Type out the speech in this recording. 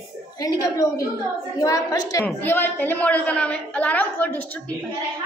Handicap लोगों के लिए। ये हमारा फर्स्ट है। ये हमारे पहले मॉडल का नाम है alarm for disturb people.